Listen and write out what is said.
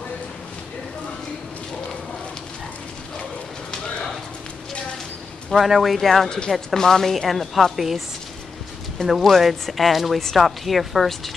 We're on our way down to catch the mommy and the puppies in the woods, and we stopped here first to